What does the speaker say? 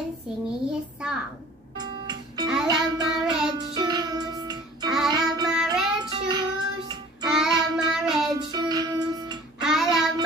Singing his song. I love my red shoes. I love my red shoes. I love my red shoes. I love